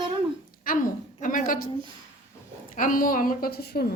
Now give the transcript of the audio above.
আম্মু আমার কথা শোনো।